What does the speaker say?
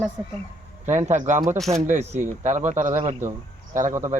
আছে তো। ফ্রেন্ড থাকবো, আমি তো ফ্রেন্ড লইছি, তারপর তারা যাবার দো, তারা কত।